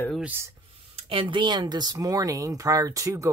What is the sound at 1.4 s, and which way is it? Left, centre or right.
Speech, right.